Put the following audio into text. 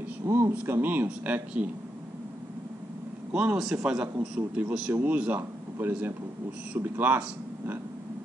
Um dos caminhos é que quando você faz a consulta e você usa, por exemplo, o subclasse, né?